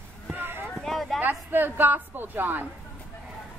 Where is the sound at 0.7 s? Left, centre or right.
Centre.